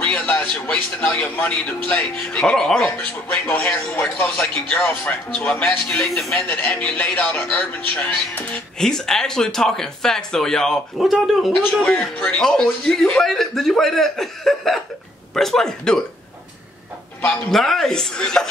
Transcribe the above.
Realize you're wasting all your money to play. Hold on, hold on. Rappers with rainbow hair who wear clothes like your girlfriend. To emasculate the men that emulate all the urban trends. He's actually talking facts though, y'all. What y'all doing? What y'all doing? Oh, you played it? Did you play that? Press play. Do it. Nice.